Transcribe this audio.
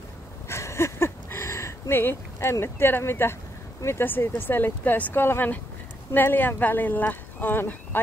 Niin, en nyt tiedä mitä siitä selittäisi. 3-4 välillä on.